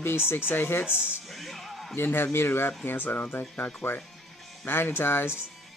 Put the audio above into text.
B6A hits. Didn't have meter to cancel, I don't think. Not quite. Magnetized.